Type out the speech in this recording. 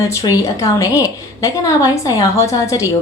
Tree အကောင့်နဲ့လက္ခဏာပိုင်းဆိုင်ရာဟောကြားချက်တွေကို။